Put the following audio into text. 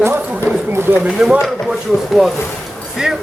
У нас в українському домі немає робочого складу. Всі.